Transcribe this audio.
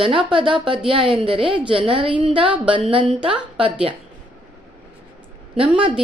ಜನಪದ ಪದ್ಯ ಎಂದರೆ ಜನರಿಂದ ಬಂದಂಥ ಪದ್ಯ. ನಮ್ಮ.